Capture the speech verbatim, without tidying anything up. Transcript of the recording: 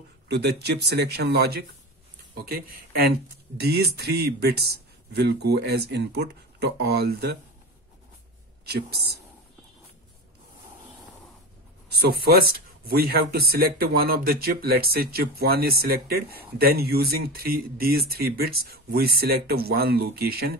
to the chip selection logic. Okay, and these three bits will go as input to all the chips. So first we have to select one of the chip. Let's say chip one is selected. Then using three these three bits, we select one location.